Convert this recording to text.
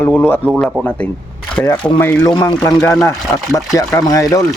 Lulo at lula po natin. Kaya kung may lumang planggana at batya ka mga idol,